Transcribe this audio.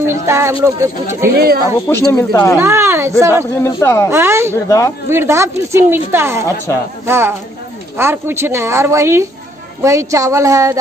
मिलता है हम लोग के कुछ नहीं। आपको कुछ नहीं मिलता है? नहीं, वृद्धा पेंशन मिलता है? वृद्धा पेंशन मिलता है। अच्छा। हाँ, और कुछ नहीं। और वही चावल है।